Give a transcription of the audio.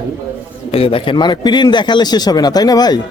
এই যে দেখেন, মানে প্রিন্ট দেখালে শেষ হবে না, তাই না ভাই?